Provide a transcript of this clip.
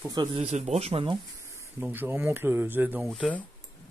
Pour faire des essais de broche maintenant. Donc je remonte le Z en hauteur.